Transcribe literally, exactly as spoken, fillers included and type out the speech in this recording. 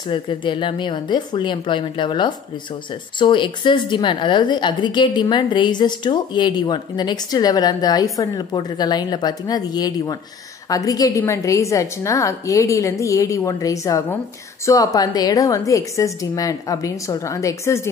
இருக்கிறது எல்லாமே வந்து full employment level of resources. So excess demand, அதாவது aggregate demand raises to A D one. இந்த நெக்ஸ்ட் லெவல் அந்த ஐஃபன்ல போட்டிருக்க லைன்ல பார்த்தீங்கன்னா அது A D one. Aggregate demand raise ஆச்சுன்னா ஏடியிலேருந்து ஏடி ஒன் ரைஸ் ஆகும். ஸோ அப்போ அந்த இடம் வந்து எக்ஸஸ் டிமாண்ட் அப்படின்னு சொல்கிறோம். அந்த எக்ஸஸ்.